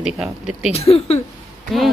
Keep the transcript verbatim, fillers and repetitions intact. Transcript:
दिखा प्रीति।